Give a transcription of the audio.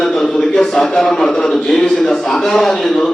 ತಲುಪಿಸೋದಕ್ಕೆ ಸಹಕಾರ ಮಾಡ್ತಾರೆ. ಅದು ಜೆವಿಸಿ ಇಂದ ಸಾಕಾರ ಆಗಲಿ ಅನ್ನೋದು.